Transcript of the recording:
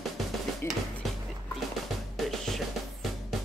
The chef.